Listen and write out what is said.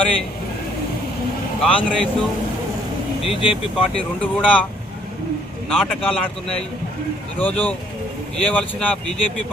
మరి Congress, BJP party రెండు కూడా నాటకాలు ఆడుతున్నాయి. ఈరోజు ఇవ్వవలసిన బీజేపీ.